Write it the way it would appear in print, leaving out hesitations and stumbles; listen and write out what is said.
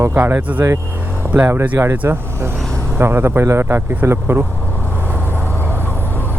काढायचंच आहे आपलं ॲव्हरेज गाडीचं. त्यामुळे आता पहिलं टाकी फिलअप करू.